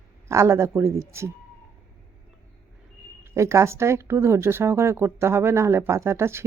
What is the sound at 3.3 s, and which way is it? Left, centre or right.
Speech, right.